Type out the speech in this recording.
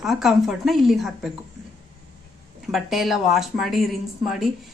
ಆ ಕಂಫರ್ಟ್ನ ಇಲ್ಲಿಗೆ ಹಾಕಬೇಕು. ಬಟ್ಟೆ ಎಲ್ಲ ವಾಶ್ ಮಾಡಿ, ರಿನ್ಸ್ ಮಾಡಿ.